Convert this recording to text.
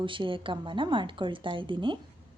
ಶೇಯ ಕಂಬನ ಮಾಡ್ಕೊಳ್ತಾ ಇದ್ದೀನಿ.